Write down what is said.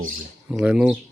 Лену.